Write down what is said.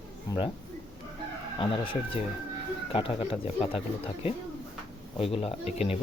আমরা আনারসের যে কাটা কাটা যে পাতাগুলো থাকে ওইগুলা এঁকে নেব।